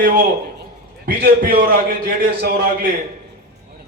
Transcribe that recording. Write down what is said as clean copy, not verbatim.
ನೀವು BJP ಅವರಾಗ್ಲಿ, JDS ಅವರಾಗ್ಲಿ.